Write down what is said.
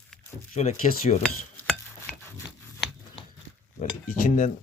Şöyle kesiyoruz. Böyle içinden.